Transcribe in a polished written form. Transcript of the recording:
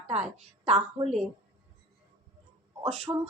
কাটায় তাহলে অসম্ভব।